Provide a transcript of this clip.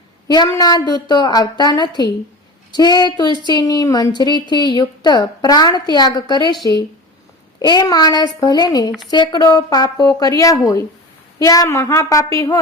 યમના દૂતો આવતા નથી. જે તુલસીની મંજરીથી યુક્ત પ્રાણ ત્યાગ કરે છે, એ માણસ ભલેને સેંકડો પાપો કર્યા હોય યા મહાપાપી હોય.